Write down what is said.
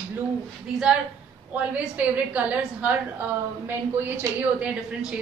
Blue, these are always favourite colours, her man को ये चाहिए होते हैं डिफरेंट।